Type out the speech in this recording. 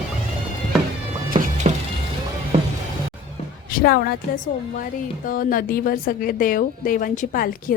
श्रावणातल्या सोमवारी इथं नदीवर सगळे देवांची पालखी.